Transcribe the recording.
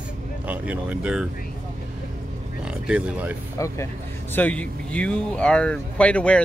in their daily life. Okay. So you are quite aware.